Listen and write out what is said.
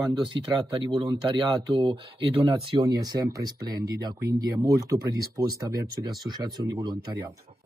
Quando si tratta di volontariato e donazioni è sempre splendida, quindi è molto predisposta verso le associazioni di volontariato.